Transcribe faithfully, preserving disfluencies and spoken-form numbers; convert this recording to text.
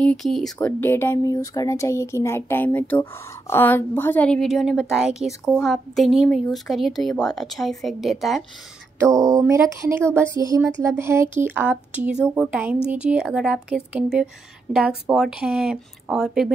कि इसको day time में यूज़ करना चाहिए कि नाइट टाइम में। तो बहुत सारी वीडियो ने बताया कि इसको आप दिन ही में यूज़ करिए तो ये बहुत अच्छा इफ़ेक्ट देता है। तो मेरा कहने का बस यही मतलब है कि आप चीज़ों को टाइम दीजिए। अगर आपके स्किन पे डार्क स्पॉट हैं और पिगमेंट।